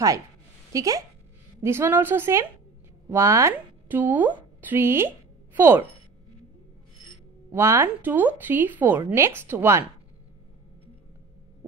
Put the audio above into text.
5. ठीक है, this one also same, 1 2 3 4, 1 2 3 4, next 1.